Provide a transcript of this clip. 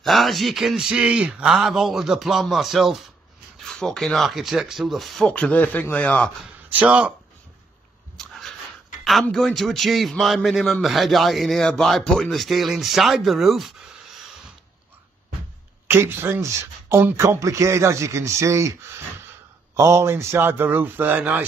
As you can see, I've altered the plan myself. Fucking architects, who the fuck do they think they are? So, I'm going to achieve my minimum head height in here by putting the steel inside the roof. Keeps things uncomplicated, as you can see. All inside the roof there, nice.